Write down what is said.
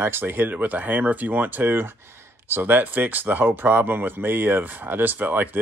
Actually hit it with a hammer if you want to. So that fixed the whole problem with me of, I just felt like